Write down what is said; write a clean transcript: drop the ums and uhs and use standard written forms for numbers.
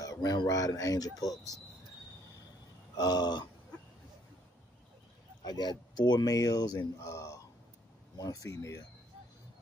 Ramrod and Angel pups. I got 4 males and 1 female.